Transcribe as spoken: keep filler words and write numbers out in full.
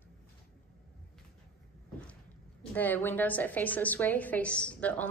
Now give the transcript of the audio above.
The windows that face this way face the only